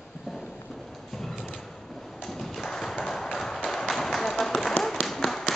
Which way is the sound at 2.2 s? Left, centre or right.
Centre.